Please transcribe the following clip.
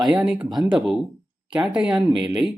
Ionic ಬಂಧವು cation ಮೇಲೆ.